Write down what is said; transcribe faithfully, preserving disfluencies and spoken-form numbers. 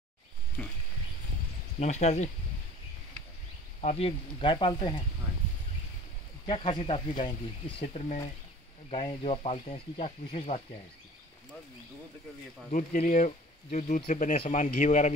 नमस्कार जी, आप ये गाय पालते हैं? हाँ। क्या खासियत आपकी गाय की? इस क्षेत्र में गायें जो आप पालते हैं, इसकी क्या विशेष बात क्या है इसकी? बस दूध के लिए। दूध के लिए, जो दूध से बने सामान घी वगैरह भी।